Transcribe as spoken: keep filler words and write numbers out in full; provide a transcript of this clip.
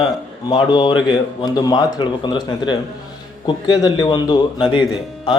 ಮಾಡುವವರಿಗೆ ಒಂದು ಮಾತು ಹೇಳ್ಬೇಕಂದ್ರೆ ಸ್ನೇಹಿತರೆ, ಕುಕ್ಕೆದಲ್ಲಿ ಒಂದು ನದಿ ಇದೆ. ಆ.